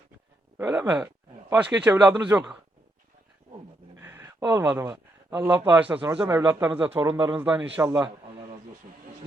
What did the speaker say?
Öyle mi? Başka hiç evladınız yok. Olmadı. Olmadı mı? Allah bağışlasın hocam evlatlarınıza, torunlarınızdan inşallah. Allah razı olsun.